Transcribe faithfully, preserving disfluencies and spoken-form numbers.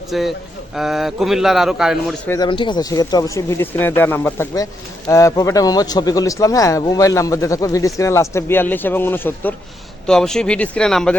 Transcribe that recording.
হচ্ছে আহ, কুমিল্লার আরও কারেন্ট মরিচ পেয়ে যাবেন, ঠিক আছে। সেক্ষেত্রে অবশ্যই ভিডিও স্ক্রিনে দেওয়া নাম্বার থাকবে, প্রোপাইটার মোহাম্মদ শফিকুল ইসলাম, হ্যাঁ, মোবাইল নাম্বার দেওয়া থাকবে ভিডিও স্ক্রিনে লাস্টে বিয়াল্লিশ এবং উনসত্তর। তো অবশ্যই ভিডিও স্ক্রিনে নাম্বার।